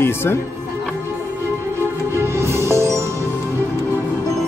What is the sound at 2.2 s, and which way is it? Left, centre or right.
Music, right.